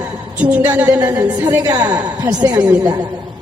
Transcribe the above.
중단되는 사례가 발생합니다.